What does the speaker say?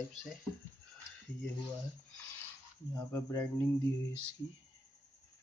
से ये हुआ है। यहाँ पे ब्रांडिंग दी हुई इसकी।